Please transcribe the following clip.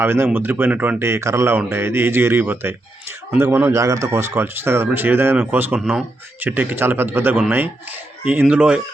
ఆ విధంగా ముద్రిపోయినటువంటి కర్రలా ఉంటాయి, ఇది ఈజీగా ఇరిగిపోతాయి. అందుకు మనం జాగ్రత్త కోసుకోవాలి. చూస్తారు కదా ఫ్రెండ్స్, ఏ విధంగా మేము కోసుకుంటున్నాం. చెట్టు ఎక్కి చాలా పెద్ద పెద్దగా ఉన్నాయి. ఇందులో.